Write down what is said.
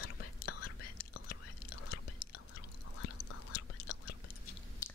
A little bit, a little bit, a little bit, a little bit, a little, a little, a little bit, a little bit.